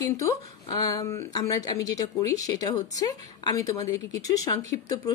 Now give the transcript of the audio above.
কিন্তু আমি যেটা করি সেটা হচ্ছে আমি তোমাদেরকে কিছু সংক্ষিপ্ত।